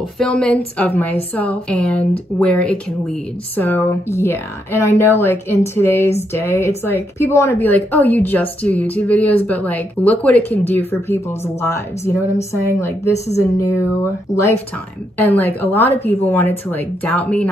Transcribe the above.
Fulfillment of myself and where it can lead. So yeah, and I know like in today's day, it's like people want to be like, oh, you just do YouTube videos, but like look what it can do for people's lives. You know what I'm saying? Like this is a new lifetime. And like a lot of people wanted to like doubt me.